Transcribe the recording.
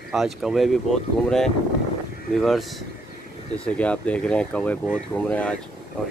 आज कौवे भी बहुत घूम रहे हैं व्यूअर्स, जैसे कि आप देख रहे हैं कौवे बहुत घूम रहे हैं आज। और।